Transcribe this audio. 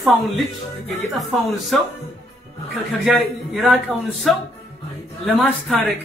የጠፋውን ልጅ፣ የጠፋውን ሰው፣ ከእግዚአብሔር የራቀውን ሰው ለማስታረቅ።